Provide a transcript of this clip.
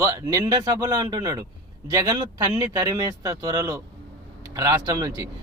నిండా సభలో అంటున్నాడు, జగన్ను తన్ని తరిమేస్తా త్వరలో రాష్ట్రం నుంచి.